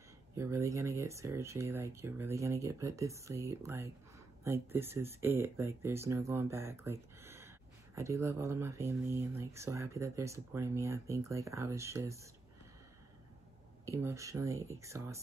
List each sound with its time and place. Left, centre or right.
0.4 s speech: centre
13.8 s speech: centre